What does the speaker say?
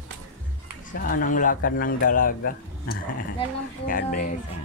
Saan ang lakad ng dalaga? Dalang po. God bless.